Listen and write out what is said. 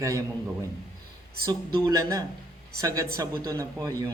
Kaya mong gawin. Sukdula na, sagad sa buto na po yung